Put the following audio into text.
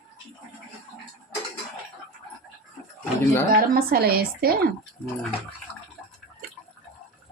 ఉడికిందా? గరం మసాలా వేస్తే.